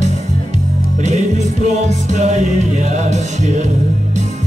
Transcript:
Приднестровское ярче.